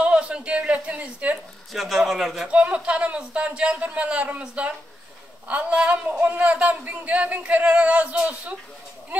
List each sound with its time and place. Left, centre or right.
0.0 s a sound: centre
1.7 s speech: centre
2.4 s a man's voice: centre